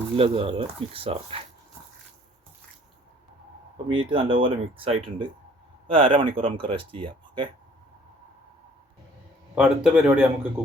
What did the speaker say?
നല്ലതുപോലെ മിക്സ് ആവട്ടെ. അപ്പോൾ മീറ്റ് നല്ലപോലെ മിക്സ് ആയിട്ടുണ്ട്. അത് അരമണിക്കൂർ നമുക്ക് റെസ്റ്റ് ചെയ്യാം. ഓക്കെ, അപ്പോൾ അടുത്ത പരിപാടി നമുക്ക്.